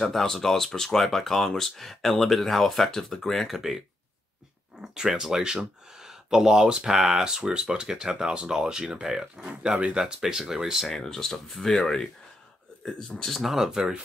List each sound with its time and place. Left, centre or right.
0.1 s speech: centre
4.8 s speech: centre
9.6 s speech: right
10.2 s speech: centre
10.9 s speech: centre
13.3 s speech: centre
13.7 s speech: centre